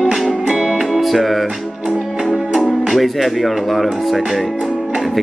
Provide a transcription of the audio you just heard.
It's weighs heavy on a lot of us, I think. I think.